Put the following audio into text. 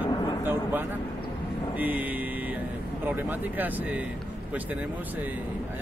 Punta urbana y problemáticas, pues tenemos.